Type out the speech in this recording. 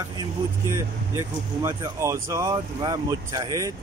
این بود که یک حکومت آزاد و متحد.